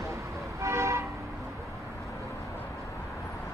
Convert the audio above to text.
(no speech)